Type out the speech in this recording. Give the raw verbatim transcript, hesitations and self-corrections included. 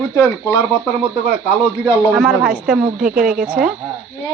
বুঝছেন, কলার পাতার মধ্যে করে কালো জিরা লবণ। আমার ভাইস্তে মুখ ঢেকে রেখেছে।